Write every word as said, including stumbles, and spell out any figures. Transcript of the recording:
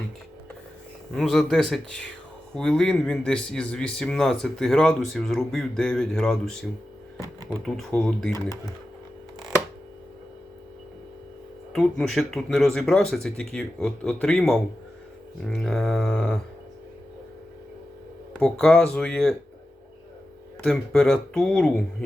Ну, за десять хвилин він десь із вісімнадцяти градусів зробив дев'ять градусів. Отут в холодильнику. Тут, ну, ще тут не розібрався, це тільки от- отримав. Е- показує температуру.